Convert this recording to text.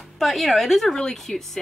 But you know, it is a really cute set.